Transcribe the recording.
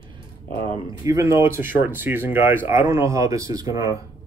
Even though it's a shortened season, guys, I don't know how this is gonna